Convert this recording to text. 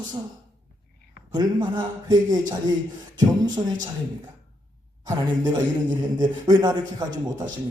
얼마나 회개의 자리, 겸손의 자리입니까? 하나님, 내가 이런 일을 했는데 왜 나를 이렇게 가지 못하십니까?